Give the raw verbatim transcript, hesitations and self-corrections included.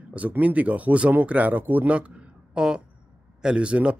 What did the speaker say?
Azok mindig a hozamok rárakódnak a előző nap.